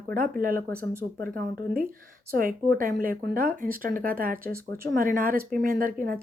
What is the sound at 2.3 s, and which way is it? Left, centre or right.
Speech, right.